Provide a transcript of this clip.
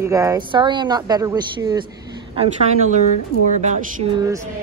You guys, sorry I'm not better with shoes. I'm trying to learn more about shoes.